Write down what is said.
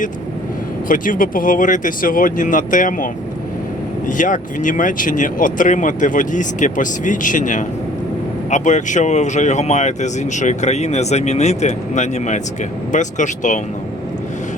Хотів би поговорити сьогодні на тему, як в Німеччині отримати водійське посвідчення, або якщо ви вже його маєте з іншої країни, замінити на німецьке безкоштовно.